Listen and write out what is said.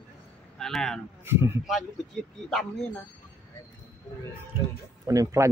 អាណា ខ្លាចរុក្ខជាតិគេដាំនេះណា។ នេះផ្លាច់។